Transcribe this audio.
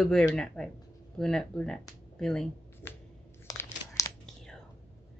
Blueberry nut, wait. Blue nut, Billy. Keto.